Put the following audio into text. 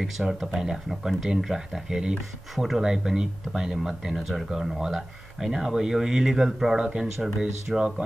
Picture तपाईँले आफ्नो content राख्दाखेरि फोटोलाई पनि तपाईँले मध्यनजर गर्नुहोला, हैन। अब यो illegal product and service, drug।